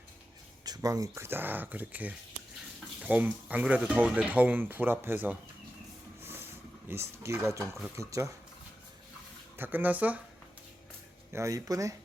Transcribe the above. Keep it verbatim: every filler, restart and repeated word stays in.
주방이 크다. 그렇게 더운, 안 그래도 더운데 더운 불 앞에서 있기가 좀 그렇겠죠? 다 끝났어? 야, 이쁘네.